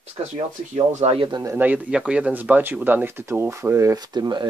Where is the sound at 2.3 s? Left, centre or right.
Right.